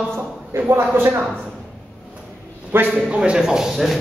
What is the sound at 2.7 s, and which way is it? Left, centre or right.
Speech, right.